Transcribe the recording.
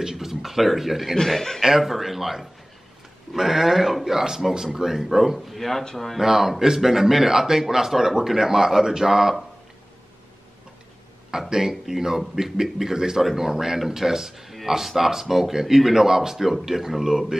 You put some clarity at the end of that ever in life. Man, hell yeah, I smoke some green, bro. Yeah, I try. Now, it's been a minute. I think when I started working at my other job, I think, you know, because they started doing random tests, I stopped smoking, even though I was still dipping a little bit.